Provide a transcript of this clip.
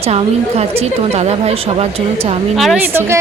Chowmein খাচ্ছি, তোমার দাদা ভাই সবার জন্য চাউমিন নিয়ে এসেছে।